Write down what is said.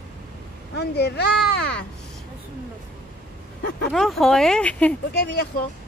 ¿Dónde vas? Rojo, ¿eh? Porque es viejo.